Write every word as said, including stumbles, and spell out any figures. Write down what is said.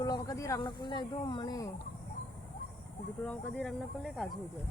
লঙ্কা দিয়ে রান্না করলে একদম মানে দুটো লঙ্কা দিয়ে রান্না করলে কাজ হয়ে যায়।